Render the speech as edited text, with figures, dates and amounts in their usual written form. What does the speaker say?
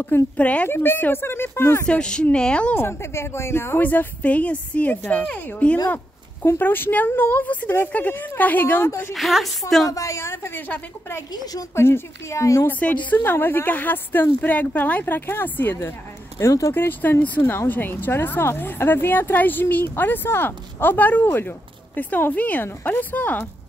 Colocando prego no seu chinelo. Você não tem vergonha, não? Que coisa feia, Cida. Que feio. Comprar um chinelo novo, Cida. Vai ficar carregando, arrastando. Havaiana, já vem com o preguinho junto pra gente enfiar. Não sei disso não. Vai ficar arrastando prego pra lá e pra cá, Cida. Ai, ai. Eu não tô acreditando nisso não, gente. Olha só. Ela vai vir atrás de mim. Olha só. Olha o barulho. Vocês estão ouvindo? Olha só.